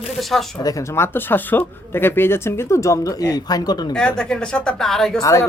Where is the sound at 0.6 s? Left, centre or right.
Left.